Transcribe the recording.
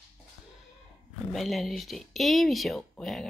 Men Bella synes, det er evigt sjovt hver gang.